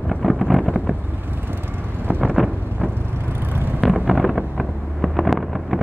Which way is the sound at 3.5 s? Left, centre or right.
Right.